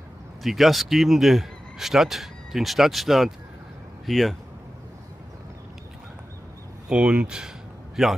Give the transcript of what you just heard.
Die gastgebende Stadt, den Stadtstaat hier. Und ja,